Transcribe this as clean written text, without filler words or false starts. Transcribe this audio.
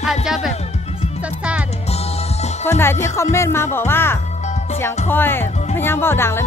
ອາດຈະແບບຊ້າໆແດ່. คนใดที่คอมเมนต์มาบอกว่าเสียงค่อย พยายามเว้าดังแล้ว